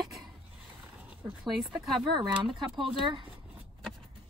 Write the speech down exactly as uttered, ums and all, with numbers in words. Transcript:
Replace the cover around the cup holder.